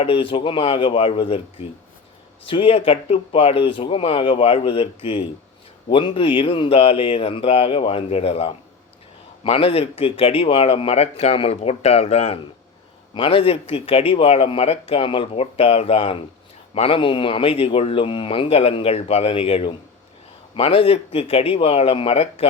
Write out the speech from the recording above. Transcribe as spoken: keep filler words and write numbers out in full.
சுகமாக வாழ்வதற்கு, சுய கட்டுப்பாடு சுகமாக வாழ்வதற்கு ஒன்று இருந்தாலே நன்றாக வாழ்ந்திடலாம். மனதிற்கு கடிவாளம் மறக்காமல் போட்டால்தான், மனதிற்கு கடிவாளம் மறக்காமல் போட்டால்தான் மனமும் அமைதி கொள்ளும், மங்களங்கள் பல நிகழும். மனதிற்கு கடிவாளம் மறக்கா.